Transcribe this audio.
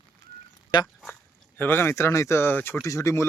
हे बघा मित्रांनो, इथं छोटी छोटी मुलं.